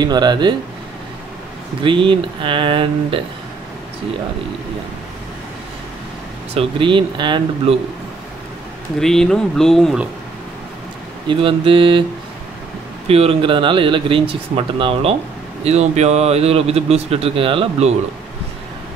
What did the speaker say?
வராது. Green and GREN. So green and blue, க்ரீனும் ப்ளூவும் விழும். இது வந்து பியூருங்கிறதுனால இதில் க்ரீன் சிக்ஸ் மட்டும்தான் விழும். இதுவும் பியூர், இது ப்ளூ ஸ்பிளிட் இருக்கிறதுனால ப்ளூ விழும்.